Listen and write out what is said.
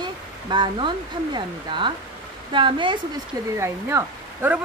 10,000원 판매합니다. 그 다음에 소개시켜드릴 아이는요. 여러분.